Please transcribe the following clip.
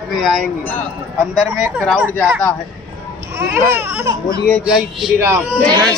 में आएंगे, अंदर में क्राउड ज्यादा है। ठीक है, बोलिए जय श्री राम।